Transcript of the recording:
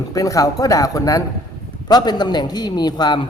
เป็นข่าวก็ด่าคนนั้น เพราะเป็นตำแหน่งที่มีความ